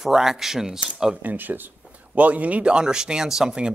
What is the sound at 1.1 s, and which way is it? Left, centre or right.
Speech, right.